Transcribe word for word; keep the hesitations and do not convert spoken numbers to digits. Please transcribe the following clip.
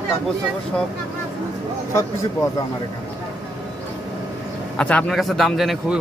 কাপড় চাপড় সব সব কিছু পাওয়া যায় আমার এখানে। আচ্ছা, আপনার কাছে দাম জেনে খুবই।